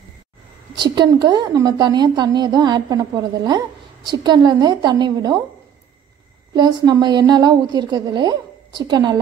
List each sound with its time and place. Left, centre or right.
0.7 s a woman's voice: centre
6.5 s a woman's voice: centre